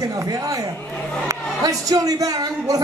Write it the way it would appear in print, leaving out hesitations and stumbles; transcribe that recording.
Enough yet, are you? That's Johnny Barron. Well,